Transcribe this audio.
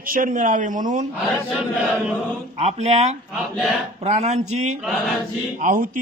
आरक्षण मिळावे म्हणून आपल्या प्राणांची आहुती.